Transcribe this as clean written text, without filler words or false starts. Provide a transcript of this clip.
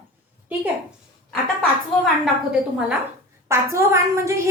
ठीक आहे. आता पाचवं वाण दाखवते तुम्हाला. पाचवं वाण म्हणजे हे.